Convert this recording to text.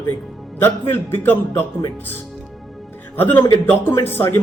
That will become documents. ಅದು ನಮಗೆ documents ಆಗಿ.